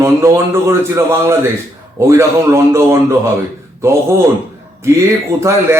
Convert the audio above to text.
লন্ডভন্ড করেছিল বাংলাদেশ, ওই রকম লন্ডভন্ড হবে। তখন কে কোথায়।